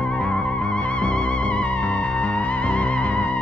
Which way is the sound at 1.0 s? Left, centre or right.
Left.